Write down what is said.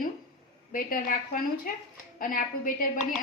Better રાખવાનું છે અને આપણું બેટર બની.